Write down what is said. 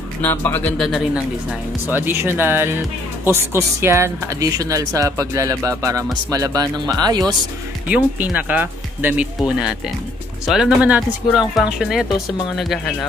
Napakaganda na rin ng design. So additional kuskus yan, additional sa paglalaba para mas malaba ng maayos yung pinaka damit po natin. So alam naman natin siguro ang function nito sa mga naghahanap.